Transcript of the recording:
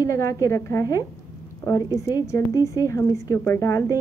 लगा के रखा है और इसे जल्दी से हम इसके ऊपर डाल देंगे।